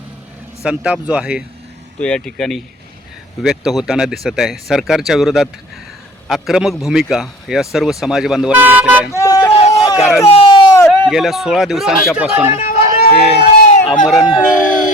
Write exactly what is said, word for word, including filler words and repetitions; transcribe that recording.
संताप जो आहे तो या ठिकाणी व्यक्त होताना दिसत आहे. सरकारच्या विरोधात आक्रमक भूमिका या सर्व समाज बांधवांनी घेतलेली आहे, कारण गेल्या सोळा दिवसांच्या पासून हे आमरण.